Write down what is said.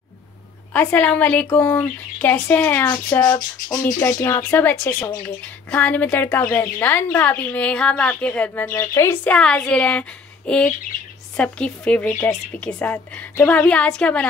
अस्सलाम वालेकुम, कैसे हैं आप सब? उम्मीद करती हूँ आप सब अच्छे से होंगे। खाने में तड़का विद नन भाभी में हम आपकी खिदमत में फिर से हाजिर हैं एक सबकी फेवरेट रेसिपी के साथ। तो भाभी आज क्या बना?